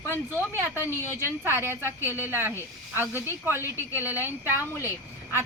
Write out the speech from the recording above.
पण जो मी आता नियोजन चाऱ्याचा केलेला आहे, अगदी क्वालिटी केलेला आहे आणि त्यामुळे.